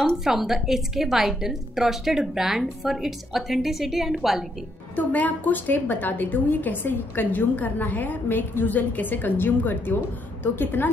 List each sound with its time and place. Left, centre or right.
0.2 s a woman's voice: centre
4.9 s a woman's voice: left